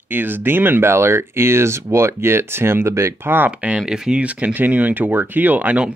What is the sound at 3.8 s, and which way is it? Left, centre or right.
Speech, centre.